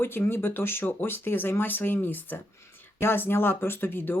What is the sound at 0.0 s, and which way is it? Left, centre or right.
Speech, left.